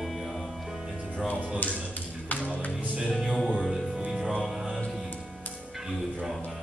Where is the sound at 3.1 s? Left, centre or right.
Centre.